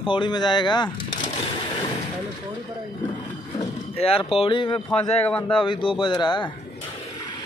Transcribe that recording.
पौड़ी में जाएगा पहले पौड़ी पर। यार, पौड़ी में फंस जाएगा बंदा, अभी 2 बज रहा है।